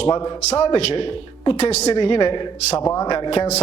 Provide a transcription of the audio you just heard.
Sadece bu testleri yine sabahın erken